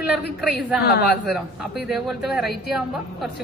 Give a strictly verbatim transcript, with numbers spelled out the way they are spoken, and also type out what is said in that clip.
പിള്ളേർക്ക് ക്രേസ് ആണല്ലോ പാദസരം. അപ്പൊ ഇതേപോലത്തെ വെറൈറ്റി ആകുമ്പോ കുറച്ചും.